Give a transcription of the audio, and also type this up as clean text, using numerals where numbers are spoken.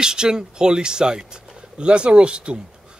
Christian holy site, Lazarus Tomb.